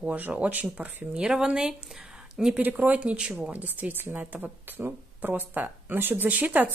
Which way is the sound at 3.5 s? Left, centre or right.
Right.